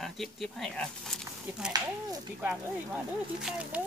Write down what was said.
ทิปให้อ่ะ ทิปให้เออพี่กวางเอ้ยมาเด้อทิปให้เด้อ